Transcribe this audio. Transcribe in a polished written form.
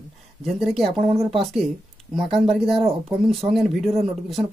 ଯେନ୍ଥିରେ କି ଆପଣମାନଙ୍କର ପାସ୍କେ ଉମାକାନ୍ତ ବାରିକ ଦାର upcoming song and ଭିଡ଼ିଓର ନୋଟିଫିକେସନ୍।